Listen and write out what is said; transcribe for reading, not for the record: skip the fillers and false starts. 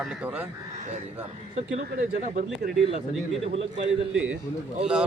ಮಾಡ್ಲಿಕ್ಕೆ ಅವರು ತಯಾರಿದ್ದಾರೆ. ಸರ್, ಕೆಲವು ಕಡೆ ಜನ ಬರ್ಲಿಕ್ಕೆ ರೆಡಿ ಇಲ್ಲ ಸರ್. ಈಗ ನಿನ್ನೆ ಹುಲಗಬಾಳಿದಲ್ಲಿ. ಇಲ್ಲ.